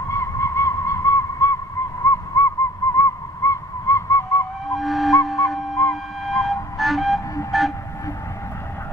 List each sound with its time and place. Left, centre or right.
0.1 s fowl: left
2.0 s owl: left
4.6 s flute: centre
6.2 s vehicle: centre